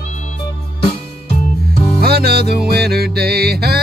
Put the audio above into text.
Another winter day.